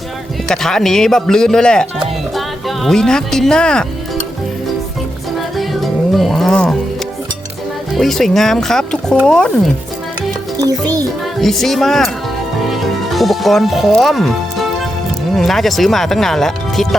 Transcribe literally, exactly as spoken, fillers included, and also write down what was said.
กระทะนี้แบบลื่นด้วยแหละ ใช่ อุ้ยน่ากินน่าโอ้ว้าวอุ้ยสวยงามครับทุกคน Easy. Easy มาก อุปกรณ์พร้อมอืมน่าจะซื้อมาตั้งนานแล้วที่